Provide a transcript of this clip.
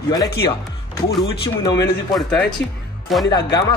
E olha aqui, ó, por último, não menos importante, fone da Gama.